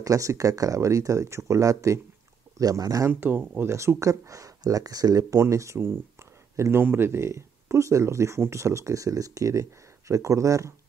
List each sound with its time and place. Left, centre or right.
0.0 s speech: right
3.1 s speech: right